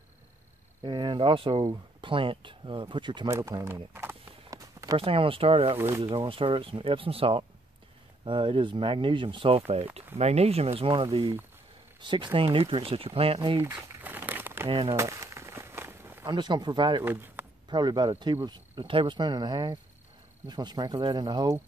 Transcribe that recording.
And also put your tomato plant in it. First thing I want to start out with is I want to start out with some Epsom salt. It is magnesium sulfate. Magnesium is one of the 16 nutrients that your plant needs, and I'm just going to provide it with probably about a tablespoon and a half. I'm just going to sprinkle that in the hole.